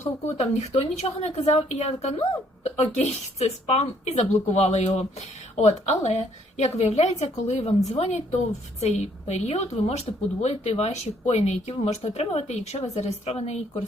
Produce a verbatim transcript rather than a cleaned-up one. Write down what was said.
Слухавку, там ніхто нічого не казав, і я така: "Ну окей, це спам", і заблокувала його. От, але, як виявляється, коли вам дзвонять, то в цей період ви можете подвоїти ваші коїни, які ви можете отримувати, якщо ви зареєстрований.